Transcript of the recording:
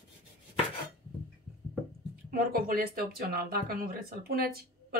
Morcovul este opțional, dacă nu vreți să-l puneți, îl